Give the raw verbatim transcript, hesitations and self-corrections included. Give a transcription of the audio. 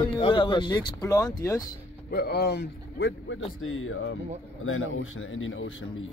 You our next plant, yes? Where um where where does the um Atlantic Ocean and Indian Ocean meet?